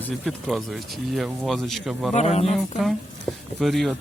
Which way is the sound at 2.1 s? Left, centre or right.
Left.